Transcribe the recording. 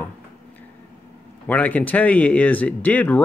What I can tell you is it did